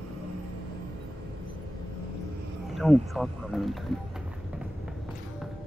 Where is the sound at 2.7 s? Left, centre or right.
Centre.